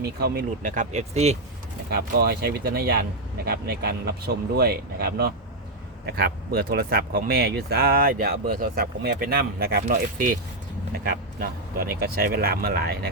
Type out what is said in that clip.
มีเข้าไม่หลุดนะครับ FC นะครับก็ให้ใช้วิจารณญาณนะครับในการรับชมด้วยนะครับเนาะ นะครับเบอร์โทรศัพท์ของแม่อยู่ซ้ายเดี๋ยวเอาเบอร์โทรศัพท์ของแม่ไปนั่มนะครับเนาะ FC นะครับเนาะตอนนี้ก็ใช้เวลามาหลายนะ